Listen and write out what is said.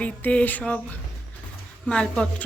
বাড়িতে সব মালপত্র।